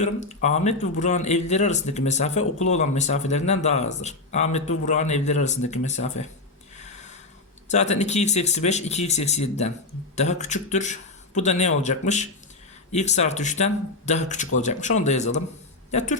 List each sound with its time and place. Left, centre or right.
0.0 s a man's voice: centre
7.7 s a man's voice: centre